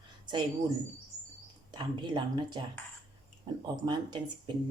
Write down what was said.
ใส่วุ้นตามทีหลังนะจ๊ะ มันออกมาจั่งสิเป็น